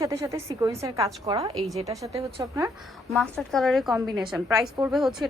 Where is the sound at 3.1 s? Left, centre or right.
Centre.